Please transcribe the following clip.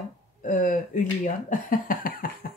Une lionne.